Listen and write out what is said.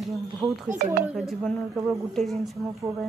ବହୁତ ଖୁସି। ମୋ ଜୀବନର କେବଳ ଗୋଟେ ଜିନିଷ ମୋ ପୁଅ ପାଇଁ।